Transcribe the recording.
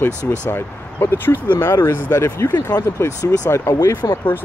Suicide. But the truth of the matter is that if you can contemplate suicide away from a person